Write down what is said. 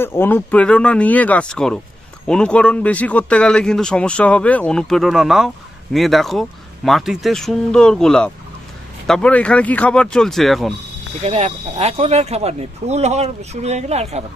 অনুপ্রেরণা নিয়ে গাছ করো, অনুকরণ বেশি করতে গেলে কিন্তু সমস্যা হবে। অনুপ্রেরণা নাও, নিয়ে দেখো মাটিতে সুন্দর গোলাপ। তারপরে এখানে কি খাবার চলছে এখন? এখানে এখন আর খাবার নেই, ফুল হওয়ার শুরু হয়ে গেলে আর খাবার।